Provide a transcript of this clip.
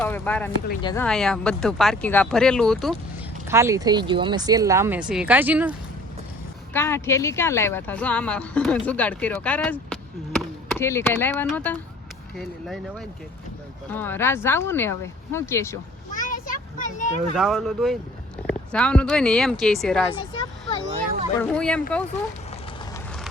હવે બહાર નીકળી ગયા છે. અહીંયા બધું પાર્કિંગ આ ભરેલું હતું, ખાલી થઈ ગયું. અમે સેલ્લા અમે છીએ કાજીનું. કાં ઠેલી ક્યાં લાવ્યા હતા? જો આમાં જુગાડ કર્યો કા રાજ? ઠેલી કઈ લાવ્યા નહોતા? ઠેલી લઈને હોય ને કે. હા, રાજ જાવું ને હવે શું કહેશો? હવે જવાનું જ હોય ને. જવાનું તો હોય ને એમ કે છે રાજ, પણ હું એમ કહું છું.